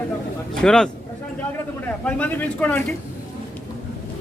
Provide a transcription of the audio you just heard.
శివరాజ్. ప్రశాంత్, జాగ్రత్తగా ఉండే 10 మంది పిలుచుకోవడానికి.